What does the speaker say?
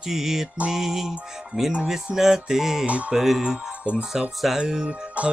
ជាតិនេះគ្មានវាសនាទេពៅកុំសោកសៅ។